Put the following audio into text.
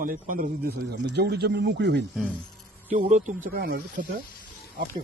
मला एक 15-20 दिवसात, म्हणजे जेवढी जमीन मोकळी होईल तेवढं तुमचं काय होणार, खतं आपटे.